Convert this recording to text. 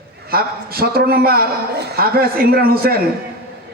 17 নম্বর হাফেজ ইমরান হোসেন।